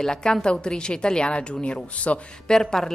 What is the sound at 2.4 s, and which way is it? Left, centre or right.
Speech, centre.